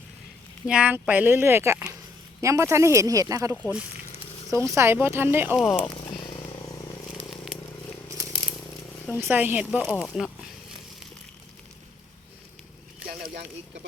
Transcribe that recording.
ย่างไปเรื่อยๆก็ ยังบ่ทันได้เห็นเห็ดนะคะทุกคน สงสัยบ่ทันได้ออก สงสัยเห็ดบ่ออกเนาะ ย่างแล้วย่างอีกก็